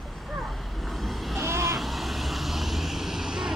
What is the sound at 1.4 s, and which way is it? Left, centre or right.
Vehicle, right.